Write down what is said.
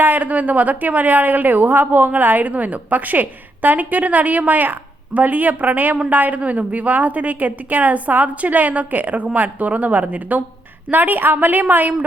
ആയിരുന്നുവെന്നും അതൊക്കെ മലയാളികളുടെ ഊഹാപോഹങ്ങളായിരുന്നുവെന്നും പക്ഷേ തനിക്കൊരു നടിയുമായി വലിയ പ്രണയമുണ്ടായിരുന്നുവെന്നും വിവാഹത്തിലേക്ക് എത്തിക്കാൻ അത് സാധിച്ചില്ല എന്നൊക്കെ റഹ്മാൻ തുറന്നു പറഞ്ഞിരുന്നു. നടി അമലയുമായും.